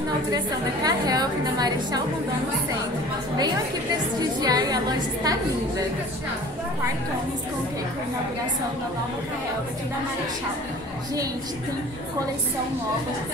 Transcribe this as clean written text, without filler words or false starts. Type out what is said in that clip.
Inauguração da Carhelp na Marechal Rondon no centro. Venham aqui prestigiar e a loja está linda. Quarto Homens contei com a inauguração da nova Carhelp aqui da Marechal. Gente, tem coleção nova.